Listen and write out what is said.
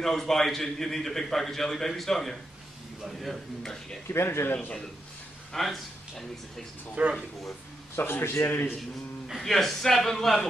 Knows why you need a big bag of jelly babies, don't you? Keep energy levels up. Right? Enemies that takes Throw. People with. Stops Christianity. You're 7 levels.